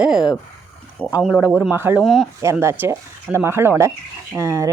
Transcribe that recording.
அவங்களோட ஒரு மகளும் இறந்தாச்சு. அந்த மகளோட.